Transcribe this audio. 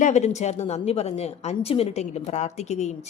എല്ലാവരും ചേർന്ന് നന്ദി പറഞ്ഞ് 5 മിനിറ്റെങ്കിലും പ്രാർത്ഥിക്കുകയും.